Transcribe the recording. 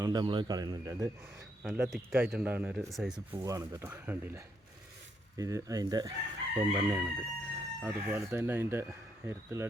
അതുകൊണ്ട് നമ്മൾ കളയുന്നില്ല. ഇത് നല്ല തിക്കായിട്ടുണ്ടാകുന്ന ഒരു സൈസ് പൂവാണിത് കേട്ടോ. കണ്ടില്ലേ, ഇത് അതിന്റെ കൊമ്പ് തന്നെയാണിത്. അതുപോലെ തന്നെ അതിന്റെ എരുത്തുള്ള.